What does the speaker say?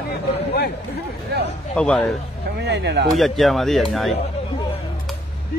ဟုတ်ပါတယ်။ ကိုကြီးကကြံပါသေးတယ်အများကြီး။